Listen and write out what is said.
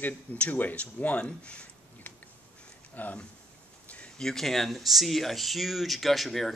In two ways. One, you can see a huge gush of air.